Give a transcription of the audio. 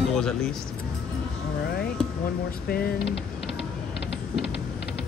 At least. All right, one more spin.